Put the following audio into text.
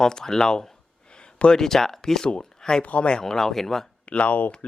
ความฝันเรา เพื่อที่จะพิสูจน์ให้พ่อแม่ของเราเห็นว่าเรา